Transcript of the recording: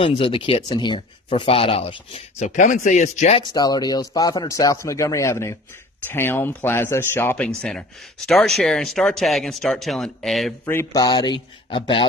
Of the kits in here for $5. So come and see us, Jack's Dollar Deals, 500 South Montgomery Avenue, Town Plaza Shopping Center. Start sharing, start tagging, start telling everybody about